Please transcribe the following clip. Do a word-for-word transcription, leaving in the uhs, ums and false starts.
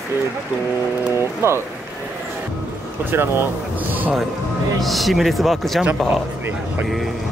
えっとまあこちらの、はい、シームレスワークジャンパーですね。はい。